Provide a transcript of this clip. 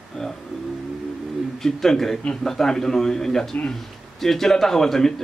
Waaw, ci tënk rek, ndax temps bi danoo njatt. Ci la taxawal tamit.